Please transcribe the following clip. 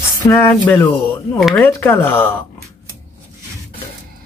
Snake balloon, red color.